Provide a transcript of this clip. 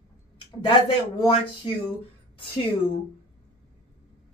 Doesn't want you to.